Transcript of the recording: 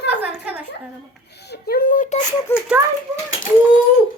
Olmaz arkadaşlar. Yumurta çok güzel.